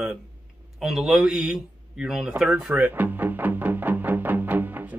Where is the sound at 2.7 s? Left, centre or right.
Right.